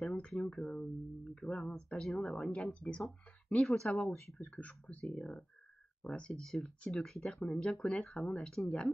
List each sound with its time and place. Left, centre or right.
0.0 s speech: centre
4.4 s speech: centre